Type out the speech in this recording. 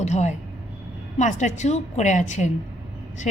হয়। মাস্টার চুপ করে আছেন।